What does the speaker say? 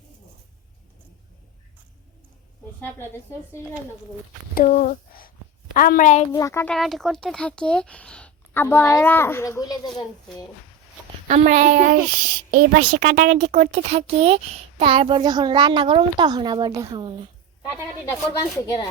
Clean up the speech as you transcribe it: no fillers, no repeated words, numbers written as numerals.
তো আমরা এগুলা কাটাকাটি করতে থাকি, আবার আমরা এই পাশে কাটাকাটি করতে থাকি, তারপর যখন রান্না করবো তখন আবার দেখাবো না। কাটাকাটিটা করবান কেরা?